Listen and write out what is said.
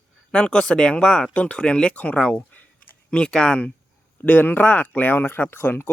นั่นก็แสดงว่าต้นทุเรียนเล็กของเรา มีการเดินรากแล้วนะครับทุกคน